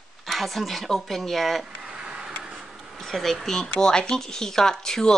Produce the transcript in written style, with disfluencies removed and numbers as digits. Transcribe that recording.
Hasn't been opened yet because I think he got two